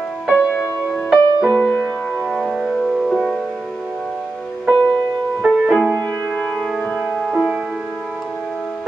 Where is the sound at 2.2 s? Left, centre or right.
Centre.